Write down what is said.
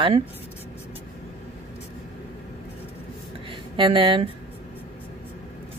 And then